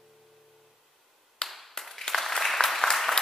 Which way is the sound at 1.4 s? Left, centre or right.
Left.